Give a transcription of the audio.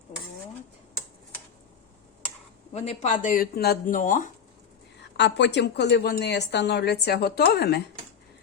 От. Вони падають на дно, а потім, коли вони становляться готовими,